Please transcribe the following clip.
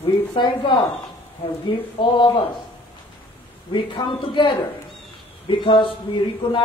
We thank God have given all of us. We come together because we recognize.